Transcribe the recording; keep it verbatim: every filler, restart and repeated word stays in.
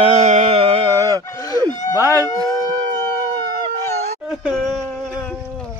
बस।